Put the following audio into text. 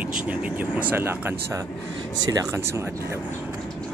Niya gid yung masalakan sa silakan sang adlaw.